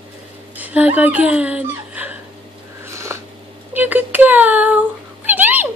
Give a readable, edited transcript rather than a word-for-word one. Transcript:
She's like, I can. You good girl. What are you doing?